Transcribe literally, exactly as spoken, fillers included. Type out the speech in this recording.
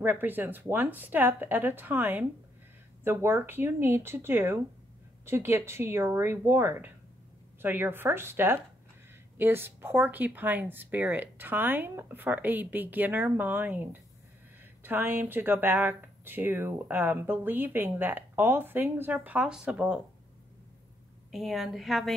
Represents one step at a time the work you need to do to get to your reward. So your first step is Porcupine Spirit, time for a beginner mind. Time to go back to um, believing that all things are possible and having